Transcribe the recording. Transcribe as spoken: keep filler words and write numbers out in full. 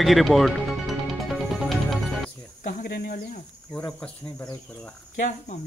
की रिपोर्ट। कहाँ के रहने वाले हैं आप? पूरब कस्थनी बरईपुरवा। क्या है मामला?